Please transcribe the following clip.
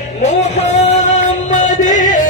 Muhammadin.